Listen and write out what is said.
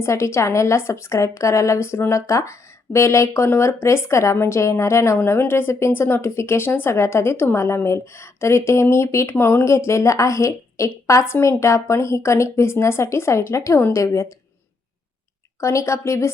साठी चॅनलला सबस्क्राईब करायला विसरू नका. बेल आयकॉनवर प्रेस करा, म्हणजे येणाऱ्या नवनवीन रेसिपींचं नोटिफिकेशन सगळ्यात आधी तुम्हाला मिळेल. तर इथे मी पीठ मळून घेतलेलं आहे. एक 5 मिनटं आपण ही कणिक भिजण्यासाठी साईडला ठेवून देऊयात. कणिक आपली.